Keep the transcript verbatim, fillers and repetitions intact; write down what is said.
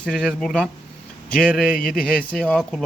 Buradan C R yedi H S A kullanıyoruz.